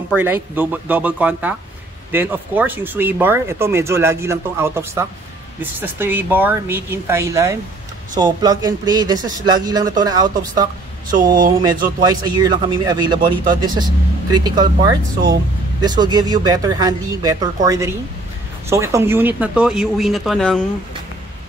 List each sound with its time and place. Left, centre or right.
0.1 s speech: centre